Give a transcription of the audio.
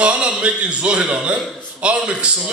Քահանան մեկին զոհ էր անում, արյունը քսում։